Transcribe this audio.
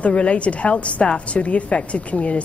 The related health staff to the affected community.